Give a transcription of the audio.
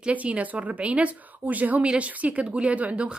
الثلاثينات والاربعينات، وجههم الا شفتيه كتقولي هادو عندهم.